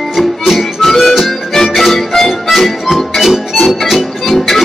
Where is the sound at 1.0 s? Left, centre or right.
Centre.